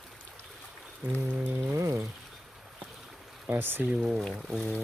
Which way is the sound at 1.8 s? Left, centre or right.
Right.